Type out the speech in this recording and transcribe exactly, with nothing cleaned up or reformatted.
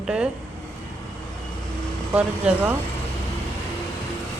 பொரிஞ்சதும்.